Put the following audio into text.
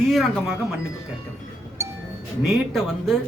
பகிரங்கமாக மன்னிப்பு கேட்க வேண்டும். நீட்டை வந்து.